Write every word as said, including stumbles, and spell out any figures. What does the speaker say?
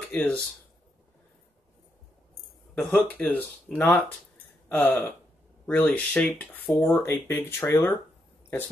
Is the hook is not uh, really shaped for a big trailer. It's